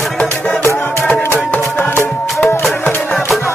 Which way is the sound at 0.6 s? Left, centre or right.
Left.